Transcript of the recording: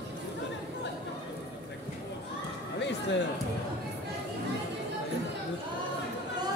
A vi ste...